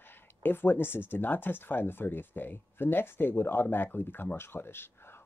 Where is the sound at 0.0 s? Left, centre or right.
Left.